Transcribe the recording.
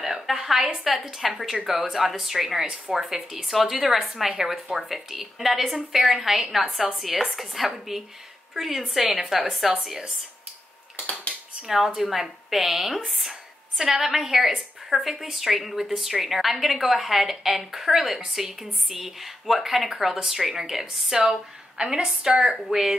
The highest that the temperature goes on the straightener is 450, so I'll do the rest of my hair with 450. And that is in Fahrenheit, not Celsius, because that would be pretty insane if that was Celsius. So now I'll do my bangs. So now that my hair is perfectly straightened with the straightener, I'm gonna go ahead and curl it so you can see what kind of curl the straightener gives. So I'm gonna start with